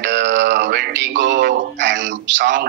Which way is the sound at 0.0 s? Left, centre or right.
Right.